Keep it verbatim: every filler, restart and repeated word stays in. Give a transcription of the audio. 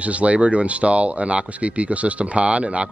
Uses labor to install an aquascape ecosystem pond and aqua.